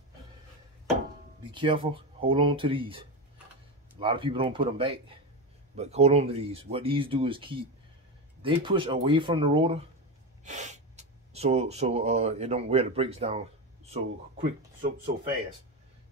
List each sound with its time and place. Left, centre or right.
1.5 s speech: centre